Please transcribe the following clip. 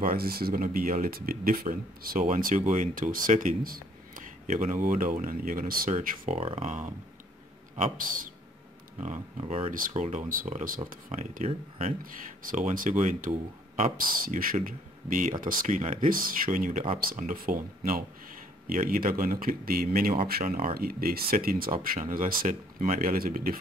This is going to be a little bit different. So once you go into settings, you're going to go down and you're going to search for apps. I've already scrolled down, so I just have to find it here. Right. So once you go into apps, you should be at a screen like this showing you the apps on the phone. Now you're either going to click the menu option or the settings option. As I said, it might be a little bit different.